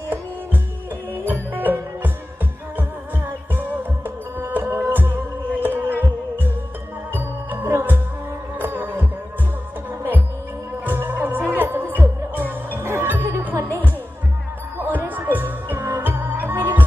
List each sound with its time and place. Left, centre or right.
1.2 s music: right
3.3 s music: right
7.2 s music: right
10.9 s music: right
14.8 s music: right